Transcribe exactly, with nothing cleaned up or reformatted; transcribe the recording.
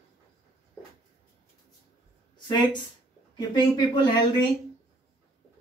Six, keeping people healthy.